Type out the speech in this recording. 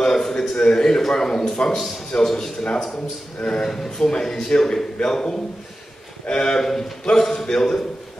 Voor dit hele warme ontvangst, zelfs als je te laat komt. Ik voel mij hier zeer welkom. Prachtige beelden.